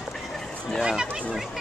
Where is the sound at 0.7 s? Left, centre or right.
Centre.